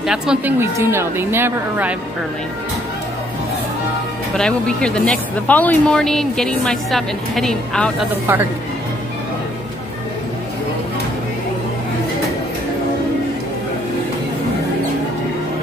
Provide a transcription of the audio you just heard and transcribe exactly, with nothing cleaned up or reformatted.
That's one thing we do know. They never arrive early. But I will be here the next, the following morning, getting my stuff and heading out of the park.